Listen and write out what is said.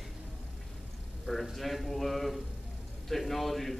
For example of technology.